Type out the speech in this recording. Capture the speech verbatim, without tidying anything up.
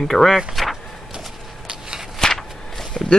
Incorrect. This